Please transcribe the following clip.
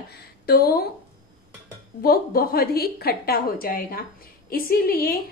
तो वो बहुत ही खट्टा हो जाएगा। इसीलिए।